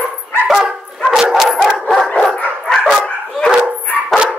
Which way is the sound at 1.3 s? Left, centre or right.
Centre.